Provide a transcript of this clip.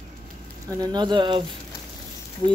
And another of